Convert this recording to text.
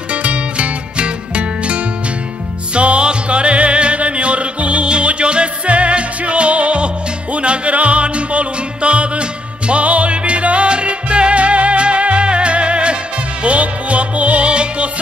Sacaré de mi orgullo deshecho una gran voluntad pa' olvidarte. Poco a poco.